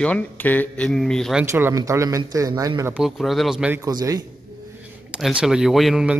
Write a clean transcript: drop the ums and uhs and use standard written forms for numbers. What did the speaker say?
Que en mi rancho lamentablemente nadie me la pudo curar de los médicos de ahí. Él se lo llevó y en un mes.